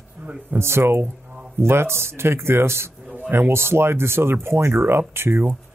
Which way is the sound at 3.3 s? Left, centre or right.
Right.